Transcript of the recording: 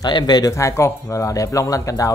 Đấy, em về được hai con và là đẹp long lanh cành đào.